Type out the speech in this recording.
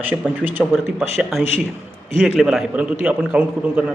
525च्या वरती 580 ही एक लेवल आहे, परंतु ती आपण काउंट कुठून करणार?